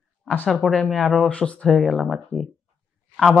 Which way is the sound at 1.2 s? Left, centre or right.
Centre.